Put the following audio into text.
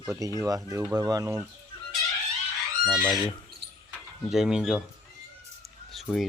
પતી ગયું વાસદેવ ભરવાનું. આ બાજુ જમીન જો સુઈ.